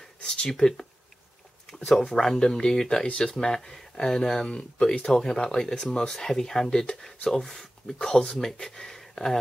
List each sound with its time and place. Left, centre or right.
0.2 s speech: left
0.5 s speech: centre
1.9 s speech: centre
4.5 s speech: left